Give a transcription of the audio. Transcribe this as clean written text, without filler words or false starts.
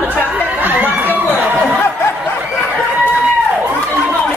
Trifecta, I'ma rock your world.